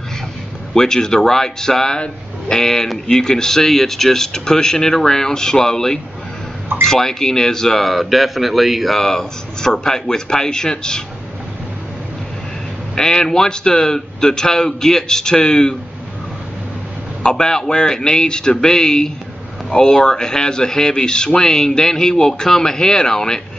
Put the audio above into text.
which is the right side, and you can see it's just pushing it around slowly. Flanking is definitely with patience. And once the toe gets to about where it needs to be, or it has a heavy swing, then he will come ahead on it.